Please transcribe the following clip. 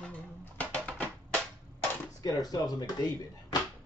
Let's get ourselves a McDavid.